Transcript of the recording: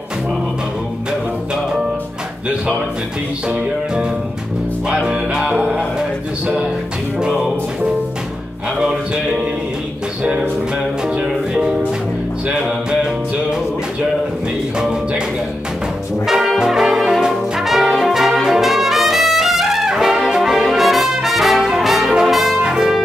Never thought this heart could be so yearning. Why did I decide to roam? I'm gonna take a sentimental journey home. Take it, guys.